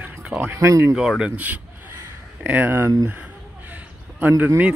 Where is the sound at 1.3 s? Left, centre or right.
Right.